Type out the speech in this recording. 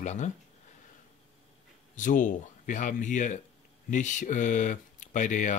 Lange. So, wir haben hier nicht bei der.